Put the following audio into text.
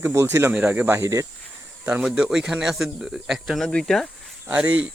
বলছিলাম এর আগে বাহিরের, তার মধ্যে ওইখানে আছে একটা না দুইটা, আর এই।